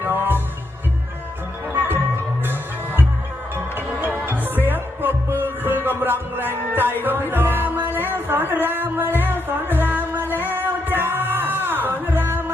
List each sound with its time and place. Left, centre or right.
0.0 s music: right
1.7 s music: right
3.8 s music: right
10.2 s singing: right